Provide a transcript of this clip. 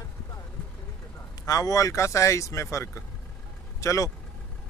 हाँ, वो हल्का सा है इसमें फर्क। चलो।